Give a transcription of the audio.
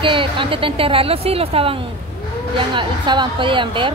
Que antes de enterrarlo sí lo estaban, podían ver.